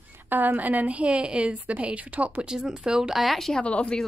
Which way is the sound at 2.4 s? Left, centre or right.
Centre.